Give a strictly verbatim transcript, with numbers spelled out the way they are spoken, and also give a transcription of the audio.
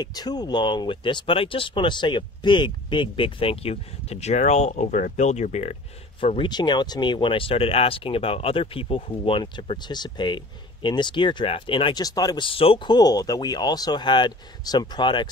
Too long with this, but I just want to say a big, big, big thank you to Gerald over at Build Your Beard for reaching out to me when I started asking about other people who wanted to participate in this gear draft. And I just thought it was so cool that we also had some products.